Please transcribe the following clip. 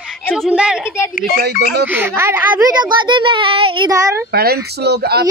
छुछुंदर। और अभी जो गोदी में है इधर पेरेंट्स लोग।